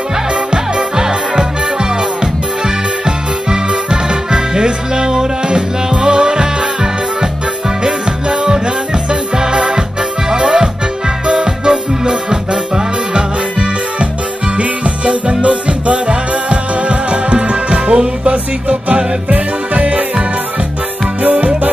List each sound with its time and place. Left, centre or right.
0.5 s music: right
9.3 s music: right
9.6 s music: right
14.6 s music: right
21.2 s music: right